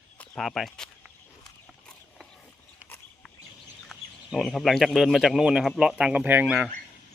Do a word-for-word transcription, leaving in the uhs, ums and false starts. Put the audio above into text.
พาไป โน่นครับหลังจากเดินมาจากโน่นนะครับเลาะตามกำแพงมา